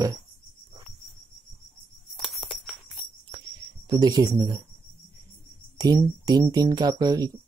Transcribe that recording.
तो देखिए इसमें 3 3 3 का आपका।